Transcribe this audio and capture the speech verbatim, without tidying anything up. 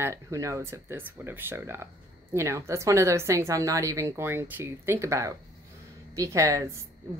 Who knows if this would have showed up. You know, that's one of those things I'm not even going to think about because